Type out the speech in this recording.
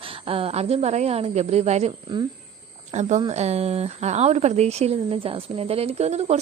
അർജുൻ പറയുകയാണ് ഗബ്രി വരും. അപ്പം ആ ഒരു പ്രതീക്ഷയിൽ നിന്ന് ജാസ്മിൻ എന്തായാലും എനിക്ക് തോന്നുന്നു.